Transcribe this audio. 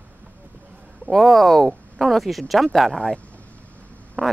Whoa. I don't know if you should jump that high. I